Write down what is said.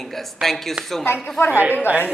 Us. Thank you so much. Thank you for having us.